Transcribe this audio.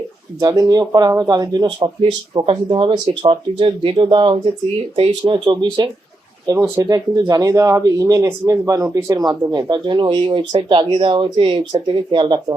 যাদের নিয়োগ করা হবে তাদের জন্য শর্টলিস্ট প্রকাশিত হবে। সেই শর্টলিস্টের ডেটও দেওয়া হয়েছে 23/9/24-এ এবং সেটা কিন্তু জানিয়ে দেওয়া হবে ইমেল, SMS বা নোটিশের মাধ্যমে। তার জন্য এই ওয়েবসাইটটা আগিয়ে দেওয়া হয়েছে, এই ওয়েবসাইটটাকে খেয়াল রাখতে হবে।